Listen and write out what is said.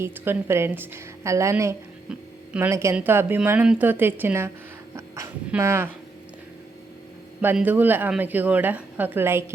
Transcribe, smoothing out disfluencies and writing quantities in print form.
ఇచ్చుకోండి ఫ్రెండ్స్. అలానే మనకెంతో అభిమానంతో తెచ్చిన మా బంధువుల ఆమెకి కూడా ఒక లైక్.